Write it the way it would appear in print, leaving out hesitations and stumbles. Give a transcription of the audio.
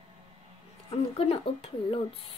I'm gonna upload.